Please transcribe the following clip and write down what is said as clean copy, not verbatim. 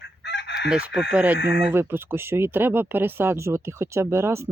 десь в попередньому випуску, що її треба пересаджувати хоча б раз.